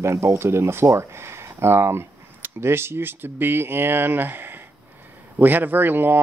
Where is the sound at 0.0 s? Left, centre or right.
Right.